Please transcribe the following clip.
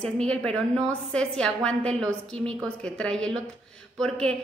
Miguel, pero no sé si aguante los químicos que trae el otro, porque